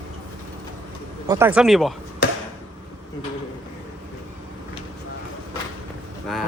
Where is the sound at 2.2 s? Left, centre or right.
Left.